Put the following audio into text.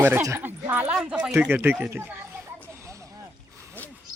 मारायचा. ठीक आहे, ठीक आहे, ठीक आहे.